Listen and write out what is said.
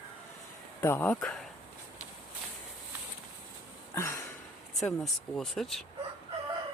Так. Це в нас Осадж.